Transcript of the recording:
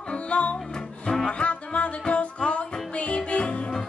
Alone, or have them other girls call you baby.